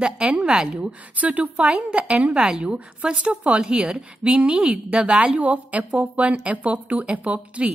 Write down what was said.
The n value. So to find the n value, first of all here we need the value of f of 1, f of 2, f of 3.